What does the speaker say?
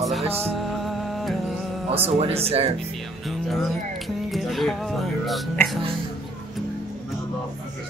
Followers. Also, what is Zarif? Zarif is on your.